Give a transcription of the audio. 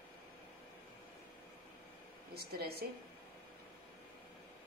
इस तरह से।